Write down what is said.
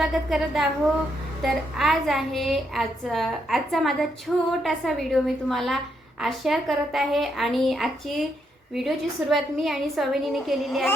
स्वागत करत आहो. तर आज आहे आजचा माझा छोटासा व्हिडिओ मी तुम्हाला आज शेअर करत आहे आणि आजची व्हिडिओची सुरुवात मी आणि स्वामिनीने केलेली आहे.